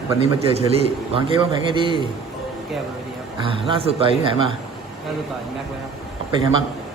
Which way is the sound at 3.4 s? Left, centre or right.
Centre.